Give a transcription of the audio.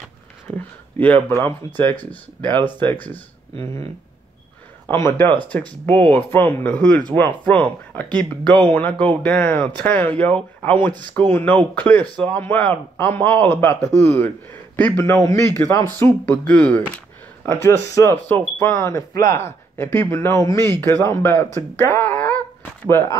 Yeah, but I'm from Texas. Dallas, Texas. Mm-hmm. I'm a Dallas, Texas boy from the hood is where I'm from. I keep it going. I go downtown, yo. I went to school in Oak Cliff, so I'm out. I'm all about the hood. People know me because I'm super good. I dress up so fine and fly. And people know me because I'm about to go. But